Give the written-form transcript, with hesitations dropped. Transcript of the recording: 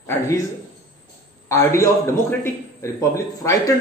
And his idea of democratic republic frightened.